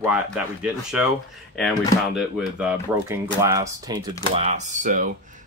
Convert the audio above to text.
That we didn't show, and we found it with broken glass, tainted glass. So.